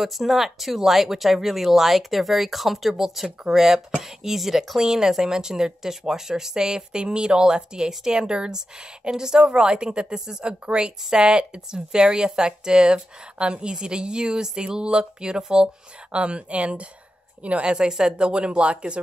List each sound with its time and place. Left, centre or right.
0.0 s speech: centre
16.1 s a woman's voice: right
17.6 s speech: centre